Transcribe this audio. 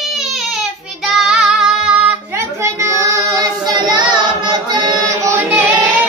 फिदा रखना सलामत उन्हें।